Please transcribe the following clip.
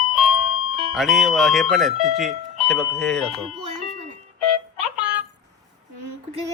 आणि हे पण आहेत तिची, हे बघ, हे दाखव. पोएम्स पण आहे. कुठले?